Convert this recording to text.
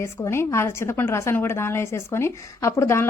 వేసుకొని ఆ చింతపండు రసాన్ని కూడా దానిలో వేసేసుకొని అప్పుడు దానిలో.